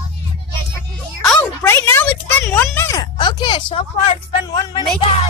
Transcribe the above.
Yeah, Oh, right now it's been 1 minute. Okay, so far it's been 1 minute. Make it.